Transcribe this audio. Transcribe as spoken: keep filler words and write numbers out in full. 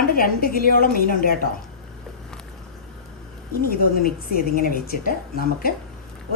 രണ്ട് കിലോയോളം മീനുണ്ട് കേട്ടോ. ഇനി ഇതൊന്ന് മിക്സ് ചെയ്തിങ്ങനെ വെച്ചിട്ട് നമുക്ക്.